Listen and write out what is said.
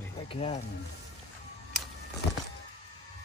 Again.